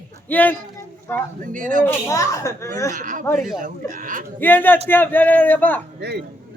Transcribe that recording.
ஏன் ஏன்?